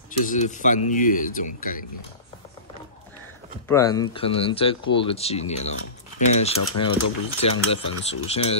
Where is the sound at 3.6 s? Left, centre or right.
Centre.